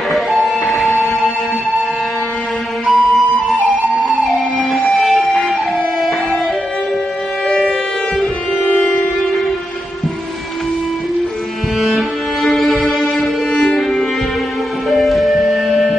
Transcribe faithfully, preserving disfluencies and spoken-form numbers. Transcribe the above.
(no speech)